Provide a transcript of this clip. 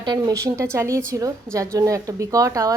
মেশিনটা চালিয়েছিল, যার জন্য একটা বিকট আওয়াজ।